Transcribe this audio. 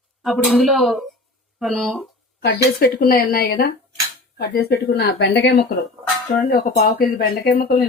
అప్పుడు ఇందులో మనం కట్ చేసి పెట్టుకున్నవి ఉన్నాయి కదా, కట్ చేసి పెట్టుకున్న బెండకాయ ముక్కలు చూడండి, ఒక పావు కేజీ బెండకాయ ముక్కలు.